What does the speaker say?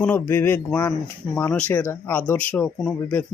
কোনো বিবেকবান মানুষের আদর্শ, কোনো বিবেক।